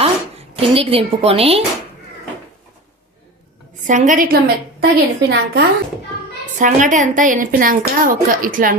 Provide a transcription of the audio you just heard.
కిందికి దింపుకొని సంగటి ఇట్లా మెత్తగా ఎనిపినాక, సంగటి అంతా ఎనిపినాక ఒక ఇట్లా.